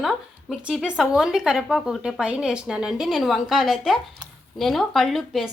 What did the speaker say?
మీకు చూపిస్తా. ఓన్లీ కరివేపాకు ఒకటి పైన వేసినానండి నేను. వంకాయలు అయితే నేను కళ్ళుప్పు.